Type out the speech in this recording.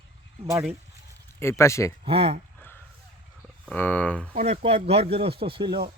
বাড়ি। এই পাশে? হ্যাঁ, অনেক কয়েক ঘর গৃহস্থ ছিল।